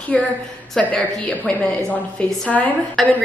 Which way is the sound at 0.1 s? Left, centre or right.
Centre.